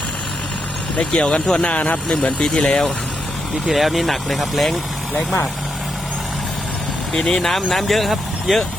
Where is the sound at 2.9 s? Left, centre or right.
Centre.